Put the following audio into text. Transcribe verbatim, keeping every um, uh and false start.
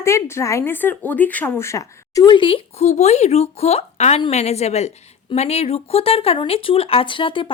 ড্রাইনেসের অধিক সমস্যা, চুলটি খুবই রুক্ষ, আনম্যানেজেবল, মানে রুক্ষতার কারণে চুল আঁচড়াতে।